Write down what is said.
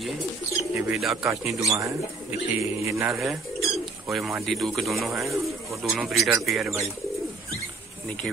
ये बेदाग काशनी दुमा है। देखिए ये नर है और ये मादी दो के दोनों हैं और दोनों ब्रीडर पेयर है भाई। देखिए।